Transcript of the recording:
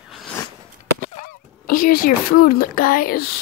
Here's your food, guys.